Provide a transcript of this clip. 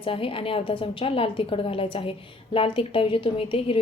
आहे आणि अर्धा चमचा लाल तिखट घालायचा आहे. लाल तिखटाऐवजी तुम्ही इथे हिरवी